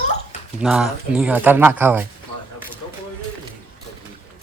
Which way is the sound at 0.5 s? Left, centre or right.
Centre.